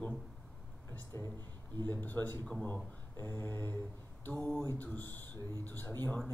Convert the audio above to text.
Y le empezó a decir como, tú y tus aviones.